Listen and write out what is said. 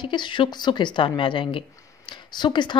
के सुख स्थान में आ जाएंगे। सुख स्थान।